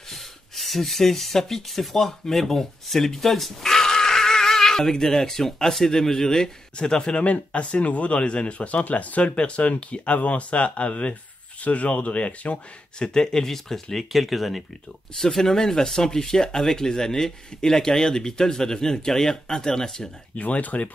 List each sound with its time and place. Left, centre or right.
0.1 s speech: centre
3.7 s speech: centre
7.2 s speech: left
8.9 s speech: left
9.2 s speech: left
13.0 s speech: left
14.1 s speech: centre
15.1 s speech: centre
20.3 s speech: left